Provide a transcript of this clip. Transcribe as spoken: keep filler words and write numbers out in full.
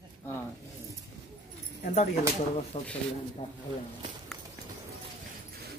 ହଁ। ଏନ୍ତା ଟିକେ ହେଲେ କରବ, ସବ୍ ସରିବ, ଏନ୍ତା ଭଲ।